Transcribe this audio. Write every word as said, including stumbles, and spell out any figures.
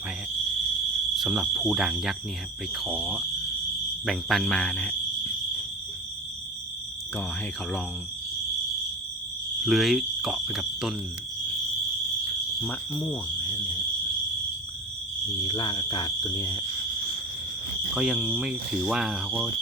ไปฮะ สำหรับภูด่างยักษ์เนี่ยฮะไปขอ แบ่งปันมานะฮะ ก็ให้เขาลอง เลื้อยเกาะไปกับต้น มะม่วงนะฮะเนี่ย มีรากอากาศตัวนี้ฮะ ก็ยังไม่ถือว่าเขาก็